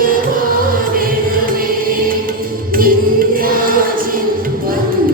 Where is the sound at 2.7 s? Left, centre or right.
Right.